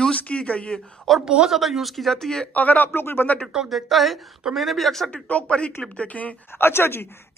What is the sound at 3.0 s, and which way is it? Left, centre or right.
Speech, left.